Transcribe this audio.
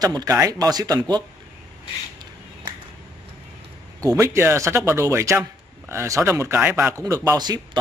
một cái, bao ship toàn quốc. Củ mic 600 đồ 700, 600 một cái và cũng được bao ship.